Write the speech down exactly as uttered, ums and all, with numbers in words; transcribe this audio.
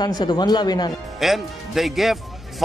सांसद वनलावेना। And they gave.